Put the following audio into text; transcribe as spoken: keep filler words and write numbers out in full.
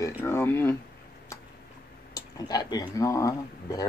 Um, that being no,